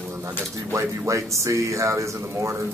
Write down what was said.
I guess do you wait and see how it is in the morning?